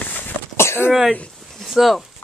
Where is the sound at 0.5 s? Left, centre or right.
Left.